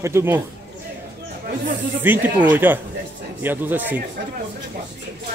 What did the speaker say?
Muito bom. 20 por 8, ó. E a dúzia 5.